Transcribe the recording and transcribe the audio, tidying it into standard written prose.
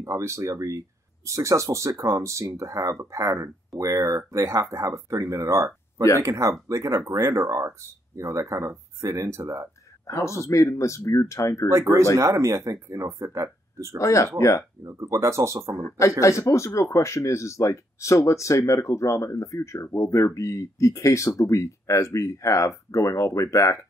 Obviously, every successful sitcom seem to have a pattern where they have to have a 30-minute arc, but they can have grander arcs, you know, that kind of fit into that. House was made in this weird time period. Like Grey's Anatomy, I think, you know, fit that description as well. Yeah. You know, but that's also from I suppose the real question is like, so let's say medical drama in the future. Will there be the case of the week, as we have going all the way back